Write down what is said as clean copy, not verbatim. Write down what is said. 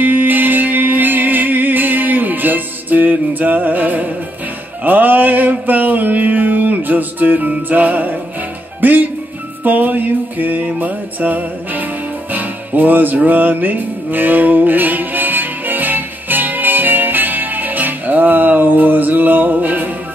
Just in time, I found you just in time. Before you came, my time was running low. I was alone.